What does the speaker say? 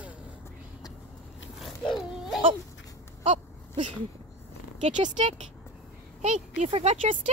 Oh, oh. Get your stick. Hey, you forgot your stick.